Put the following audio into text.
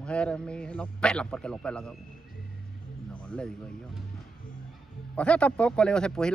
Mujeres, me lo pelan porque lo pelan a uno. No, le digo yo. O sea, tampoco le digo, se puede ir.